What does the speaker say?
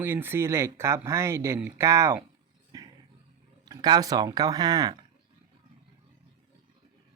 อินซีเหล็กครับให้เด่น 9 92 95